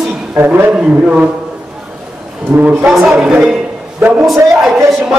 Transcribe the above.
And when he wills, he will Ka sa da yi da Musa ya aike shi.